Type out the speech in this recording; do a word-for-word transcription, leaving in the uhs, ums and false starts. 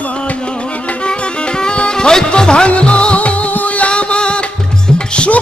হয়তো ভাঙলো আমার।